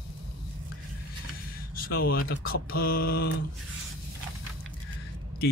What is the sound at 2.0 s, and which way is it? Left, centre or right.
Speech, left.